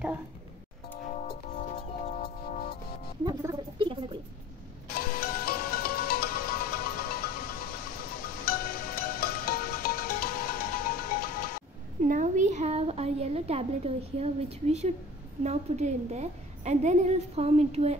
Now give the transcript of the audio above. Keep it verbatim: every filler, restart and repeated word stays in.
Now we have our yellow tablet over here, which we should now put it in there, and then it will form into an